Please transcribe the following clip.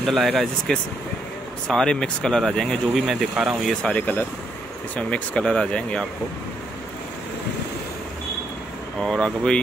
Bundle आएगा जिसके सारे मिक्स कलर आ जाएंगे, जो भी मैं दिखा रहा हूँ ये सारे कलर इसमें मिक्स कलर आ जाएंगे आपको। और अगर।